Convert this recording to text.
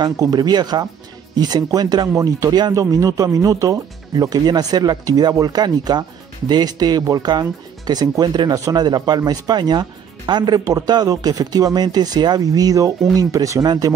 Cumbre Vieja y se encuentran monitoreando minuto a minuto lo que viene a ser la actividad volcánica de este volcán que se encuentra en la zona de La Palma, España. Han reportado que efectivamente se ha vivido un impresionante